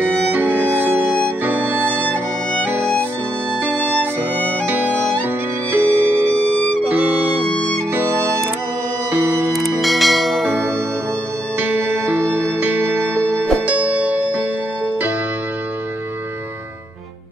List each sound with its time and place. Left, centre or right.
0.0 s music: right
3.6 s music: right
9.8 s church bell: centre
12.1 s music: right